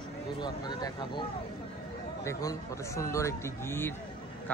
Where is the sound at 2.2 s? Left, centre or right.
Centre.